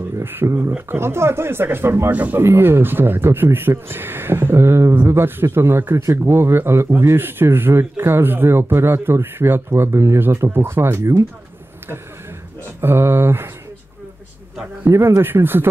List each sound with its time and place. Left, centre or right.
0.2 s speech: right
2.1 s speech: right
2.4 s speech: right
12.8 s speech: right
14.9 s speech: right